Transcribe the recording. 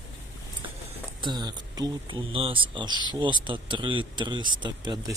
Так, тут у нас А6 3350.